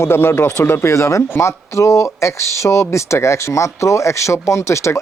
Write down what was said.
মধ্যে আপনারা drop shoulder পেয়ে যাবেন মাত্র 120 টাকা, মাত্র 150 টাকা।